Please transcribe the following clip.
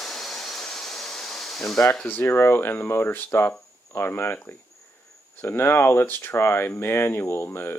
And back to zero, and the motor stopped automatically. So now let's try manual mode.